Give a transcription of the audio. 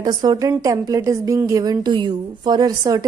A certain template is being given to you for a certain